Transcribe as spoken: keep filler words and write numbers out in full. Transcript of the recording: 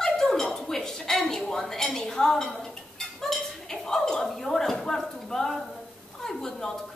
I do not wish anyone any harm, but if all of Europe were to burn, I would not.